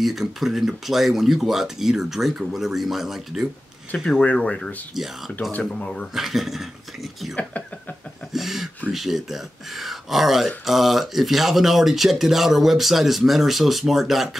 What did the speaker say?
You can put it into play when you go out to eat or drink or whatever you might like to do. Tip your waiter waitress. Yeah. But don't tip them over. Thank you. Appreciate that. All right. If you haven't already checked it out, our website is menaresosmart.com.